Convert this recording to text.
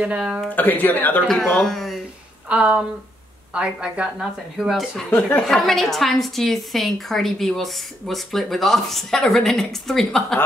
You know. Okay, do you have other people? I got nothing. Who else should we How many times do you think Cardi B will split with Offset over the next 3 months?